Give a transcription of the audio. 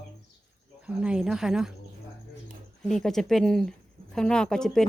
ข้างในเนาะค่ะเนาะ นี่ก็จะเป็นข้างนอกก็จะเป็น